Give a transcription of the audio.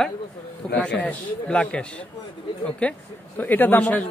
তো খুব সুন্দর ব্ল্যাক অ্যাশ। ওকে, তো এটা দাম।